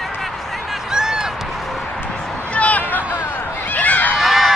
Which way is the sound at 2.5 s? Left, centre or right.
Left.